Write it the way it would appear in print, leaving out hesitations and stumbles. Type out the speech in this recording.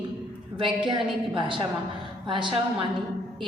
વૈજ્ઞાનિક ભાષાઓમાંની.